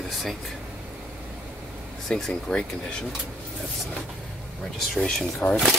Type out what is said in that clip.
The sink. The sink's in great condition. That's the registration card.